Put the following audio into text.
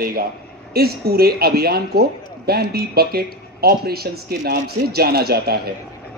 इस पूरे अभियान को Bambi bucket operations के नाम से जाना जाता है।